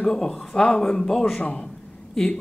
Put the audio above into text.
O chwałę Bożą i